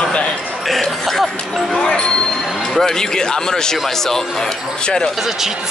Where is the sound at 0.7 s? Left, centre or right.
Centre.